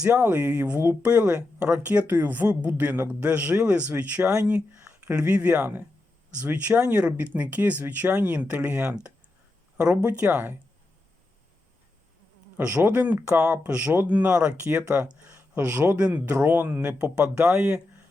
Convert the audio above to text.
Взяли і влупили ракетою в будинок, де жили звичайні львів'яни, звичайні робітники, звичайні інтелігенти, роботяги. Жоден КАБ, жодна ракета, жоден дрон не попадає.